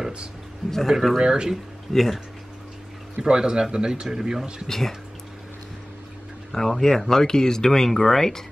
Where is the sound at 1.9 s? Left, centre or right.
Centre.